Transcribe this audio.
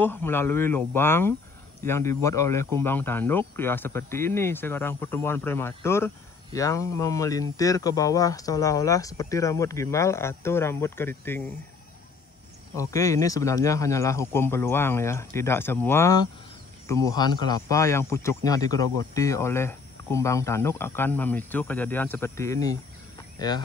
Melalui lubang yang dibuat oleh kumbang tanduk ya, seperti ini sekarang pertumbuhan prematur yang memelintir ke bawah seolah-olah seperti rambut gimbal atau rambut keriting. Oke, ini sebenarnya hanyalah hukum peluang ya. Tidak semua tumbuhan kelapa yang pucuknya digerogoti oleh kumbang tanduk akan memicu kejadian seperti ini ya.